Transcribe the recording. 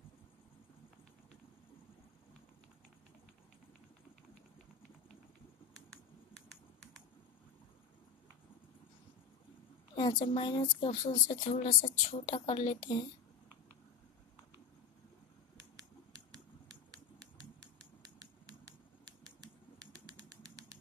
यहाँ से माइनस के ऑप्शन से थोड़ा सा छोटा कर लेते हैं।